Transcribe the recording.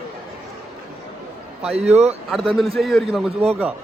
അയ്യോ, അടുത്ത എന്തെങ്കിലും ചെയ്യുമായിരിക്കും, നമുക്ക് നോക്കാം.